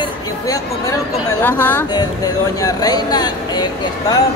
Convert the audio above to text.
Y fui a comer al comedor de Doña Reina, que está.